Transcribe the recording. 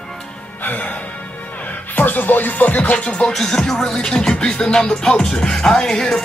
First of all, you fucking culture vultures. If you really think you beast, then I'm the poacher. I ain't here to.